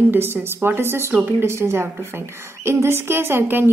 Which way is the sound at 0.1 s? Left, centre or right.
Right.